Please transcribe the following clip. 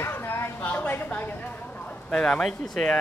Đây là mấy chiếc xe.